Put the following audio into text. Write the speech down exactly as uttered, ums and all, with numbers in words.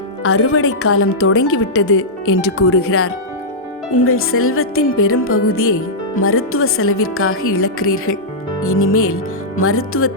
அறுவடை காலம் தொடங்கிவிட்டது என்று கூறுகிறார். உங்கள் செல்வத்தின் பெரும்பகுதியை மருத்துவ செலவிற்காக இழக்கிறீர்கள். இனிமேல் மருத்துவ.